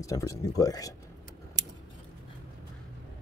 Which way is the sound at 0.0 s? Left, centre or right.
Centre.